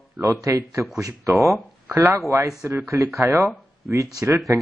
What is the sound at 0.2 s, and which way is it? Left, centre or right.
Speech, right.